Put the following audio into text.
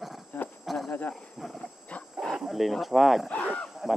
ចាចាចា លេងឆ្វាច។